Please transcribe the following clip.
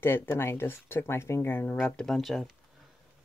It, then I just took my finger and rubbed a bunch of